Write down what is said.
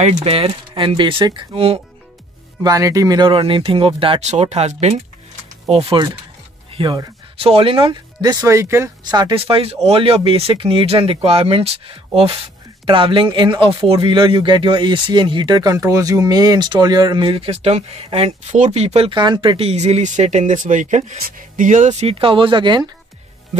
Quite bare and basic. No vanity mirror or anything of that sort has been offered here. So all in all, this vehicle satisfies all your basic needs and requirements of traveling in a four-wheeler. You get your AC and heater controls, you may install your music system, and four people can pretty easily sit in this vehicle. These are the seat covers again.